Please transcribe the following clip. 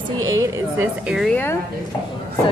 C8 is this area. So